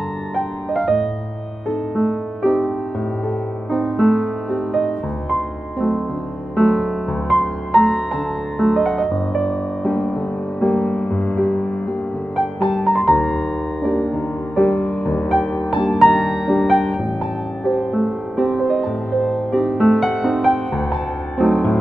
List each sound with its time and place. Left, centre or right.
0.4 s music: centre
2.0 s music: centre
3.7 s music: centre
4.7 s music: centre
5.8 s music: centre
7.7 s music: centre
9.8 s music: centre; by 11.3 s left
11.3 s music: centre
12.6 s music: centre
14.6 s music: centre
17.9 s music: centre
19.7 s music: centre
20.0 s music: centre
21.4 s music: left